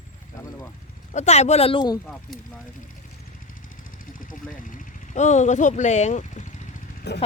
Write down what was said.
ตายไปแล้วบ่ เอาตายบ่ละลุง ป้าปลูกหลาย มันกระทบแรงนะ เออกระทบแรง